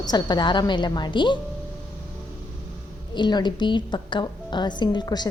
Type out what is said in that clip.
ಸ್ವಲ್ಪ ದಾರ ಮೇಲೆ ಮಾಡಿ. ಇಲ್ಲಿ ನೋಡಿ, ಬೀಡ್ ಪಕ್ಕ ಸಿಂಗಲ್ ಕ್ರೋಶೆ.